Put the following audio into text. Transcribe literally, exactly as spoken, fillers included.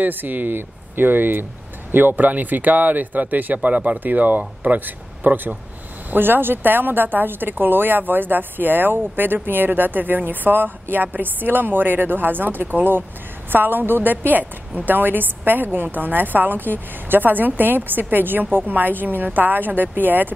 E, e, e o planificar estratégia para partido próximo. Próximo. O Jorge Telmo, da Tarde Tricolor e a Voz da Fiel, o Pedro Pinheiro, da T V Unifor e a Priscila Moreira, do Razão Tricolor, falam do De Pietri. Então eles perguntam, né? Falam que já fazia um tempo que se pedia um pouco mais de minutagem ao De Pietri.